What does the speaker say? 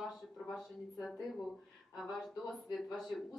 Про вашу ініціативу, ваш досвід, ваші.